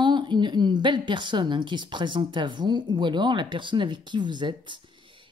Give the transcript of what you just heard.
Une belle personne, hein, qui se présente à vous, ou alors la personne avec qui vous êtes.